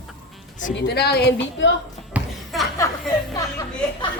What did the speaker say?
Nandito na ang MVP oh.